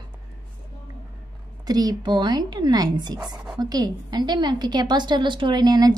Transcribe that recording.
3.96. Okay, అంటే మనకి కెపాసిటర్లో స్టోర్ అయిన ఎనర్జీ.